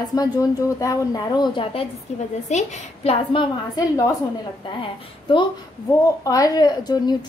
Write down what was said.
Plasma zone जो होता है वो नैरो हो जाता है, जिसकी वजह से प्लाज्मा वहाँ से लॉस होने लगता है। तो वो और जो।